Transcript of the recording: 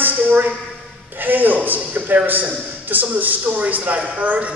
Story pales in comparison to some of the stories that I've heard.